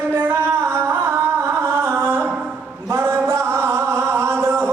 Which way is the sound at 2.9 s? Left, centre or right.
Right.